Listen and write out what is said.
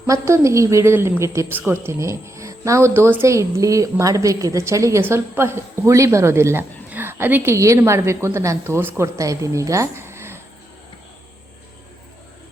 ಮತ್ತೊಂದು ಈ ವಿಡಿಯೋದಲ್ಲಿ ನಿಮಗೆ ಟಿಪ್ಸ್ ಕೊಡ್ತೀನಿ. ನಾವು ದೋಸೆ ಇಡ್ಲಿ ಮಾಡಬೇಕಿದ್ರೆ ಚಳಿಗೆ ಸ್ವಲ್ಪ ಹುಳಿ ಬರೋದಿಲ್ಲ, ಅದಕ್ಕೆ ಏನು ಮಾಡಬೇಕು ಅಂತ ನಾನು ತೋರಿಸ್ಕೊಡ್ತಾ ಇದ್ದೀನಿ ಈಗ.